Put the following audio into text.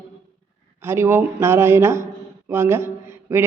ஹரி ஓம் நாராயணா. வாங்க.